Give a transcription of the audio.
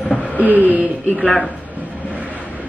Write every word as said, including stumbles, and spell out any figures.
Y, y claro,